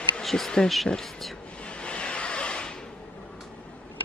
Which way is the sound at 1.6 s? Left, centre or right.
Left.